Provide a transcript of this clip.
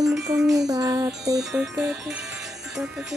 Por mi bate, porque.